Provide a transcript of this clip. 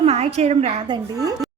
మాయ చేయడం రాదండి.